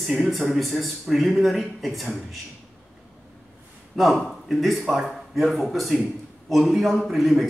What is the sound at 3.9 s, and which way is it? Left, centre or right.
A man's voice, centre.